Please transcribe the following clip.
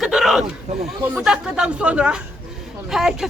Durun. Bu dakikadan sonra herkes.